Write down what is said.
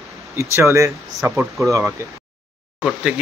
ইচ্ছা হলে সাপোর্ট করো আমাকে। করতে গিয়ে।